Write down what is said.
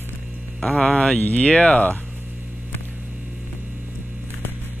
Yeah.